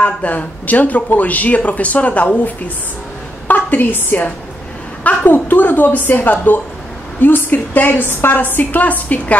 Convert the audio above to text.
De Antropologia, professora da UFES. Patrícia, a cultura do observador e os critérios para se classificar.